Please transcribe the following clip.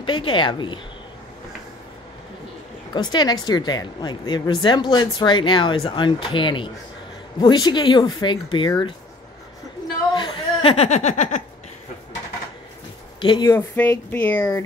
Big Abby. Go stand next to your dad. Like, the resemblance right now is uncanny. We should get you a fake beard. No. Get you a fake beard.